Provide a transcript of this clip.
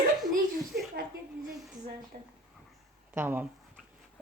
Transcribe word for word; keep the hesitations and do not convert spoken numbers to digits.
Hiçbir şey fark etmeyecekti zaten. Tamam.